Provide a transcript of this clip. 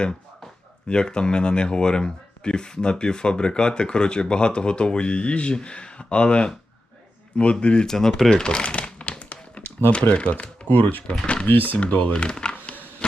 Як там ми на них говоримо, напівфабрикати, коротше, багато готової їжі. Але от дивіться, наприклад, курочка 8 доларів.